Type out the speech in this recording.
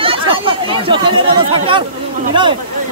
Yo queriendo sacar. Mira.